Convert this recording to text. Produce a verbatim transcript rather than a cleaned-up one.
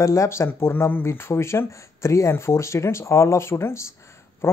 Labs and Purnam Infovision, three and four students, all of students. From.